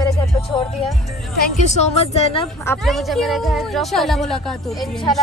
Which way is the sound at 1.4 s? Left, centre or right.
Left.